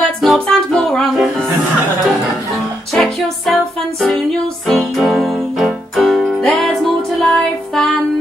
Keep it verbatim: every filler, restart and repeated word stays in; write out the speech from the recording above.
Snobs and morons. Check yourself and soon you'll see there's more to life than.